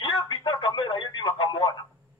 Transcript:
Ye Vital Kamerhe ayebi makambo wana.